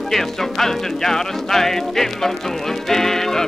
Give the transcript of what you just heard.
Kehrst zur kalten Jahreszeit immer zu uns wieder.